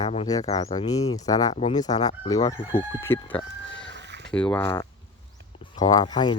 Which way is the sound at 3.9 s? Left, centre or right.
Right.